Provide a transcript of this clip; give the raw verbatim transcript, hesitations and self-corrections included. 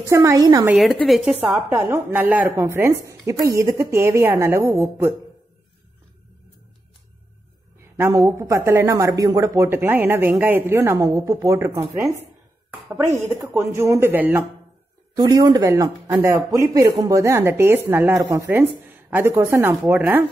மிச்சமாயி நம்ம எடுத்து வச்சு சாப்பிட்டாலும் நல்லா இருக்கும் ஃப்ரெண்ட்ஸ். இப்போ இதுக்கு தேவையான அளவு உப்பு. நம்ம உப்பு பத்தலைன்னா மறுபடியும் கூட போட்டுக்கலாம், ஏன்னா வெங்காயத்துலயும் நம்ம உப்பு போட்டிருக்கோம் ஃப்ரெண்ட்ஸ். அப்புறம் இதுக்கு கொஞ்சோண்டு வெல்லம், துளியோண்டு வெல்லம். அந்த புளிப்பு இருக்கும்போது அந்த டேஸ்ட் நல்லா இருக்கும் ஃப்ரெண்ட்ஸ். அதுக்கோசம் நான் போடுறேன்.